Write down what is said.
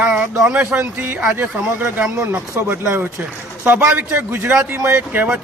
ડોનેશનથી આજે સમગ્ર ગામનો નકશો બદલાયો છે. સ્વાભાવિક છે, ગુજરાતીમાં એક કહેવત.